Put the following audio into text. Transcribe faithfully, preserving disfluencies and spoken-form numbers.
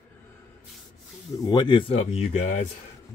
What is up, you guys?